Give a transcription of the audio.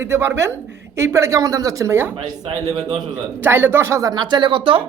নিতে পারবেন। এই পেয়ারা কেমন দাম যাচ্ছেন ভাইয়া? ভাই চাইলে ভাই 10,000। চাইলে 10,000, না চাইলে কত?